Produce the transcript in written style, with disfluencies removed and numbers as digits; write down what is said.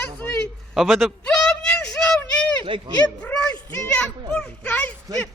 A będę... Do mnie żołni i prości jak puszczańskie.